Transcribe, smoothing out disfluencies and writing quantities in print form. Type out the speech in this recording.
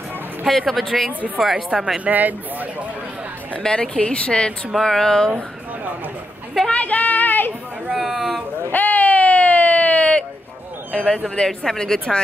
Had a couple drinks before I start my meds, my medication tomorrow. Say hi, guys! Hello. Hey! Everybody's over there just having a good time.